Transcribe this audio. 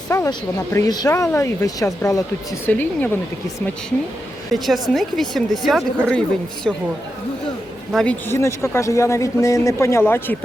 Писала, що вона приїжджала і весь час брала тут ці соління, вони такі смачні. Часник 80 гривень всього. Навіть жіночка каже, я навіть не поняла, чи